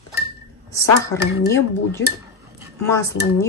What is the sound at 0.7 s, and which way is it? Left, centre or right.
Speech, centre.